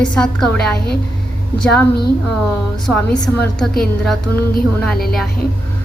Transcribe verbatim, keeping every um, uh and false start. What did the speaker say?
सात कवड्या आहे ज्या मी स्वामी समर्थ केंद्रातून घेऊन आलेले आहे.